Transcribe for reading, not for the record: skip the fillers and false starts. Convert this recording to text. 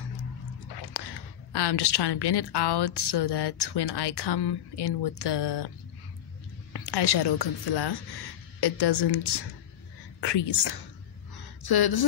I'm just trying to blend it out so that when I come in with the eyeshadow concealer, it doesn't crease. So this